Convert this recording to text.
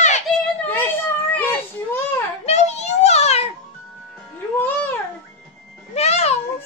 The annoying orange! Yes, you are! No, you are! You are! No!